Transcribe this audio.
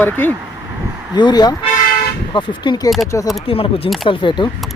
వరకు యూరియా, ఒక 15 kg వచ్చేసరికి మనకు జింక్ సల్ఫేటు.